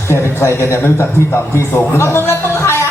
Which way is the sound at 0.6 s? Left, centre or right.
Left.